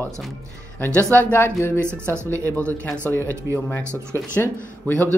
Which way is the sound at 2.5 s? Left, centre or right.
Centre.